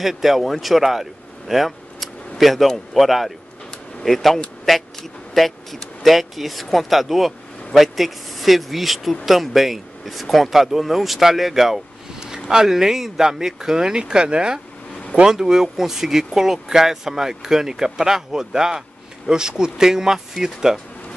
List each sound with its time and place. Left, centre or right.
0.0 s speech: centre